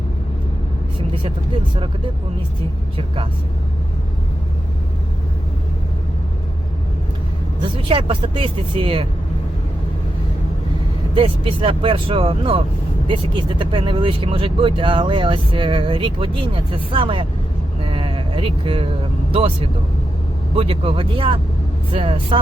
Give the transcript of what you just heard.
71 41 у місті Черкаси. Зазвичай по статистиці десь після першого, ну, десь якісь ДТП невеличкі можуть бути, але ось рік водіння — це саме рік досвіду будь-якого водія, це саме.